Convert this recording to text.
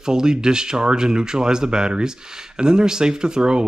Fully discharge and neutralize the batteries, and then they're safe to throw.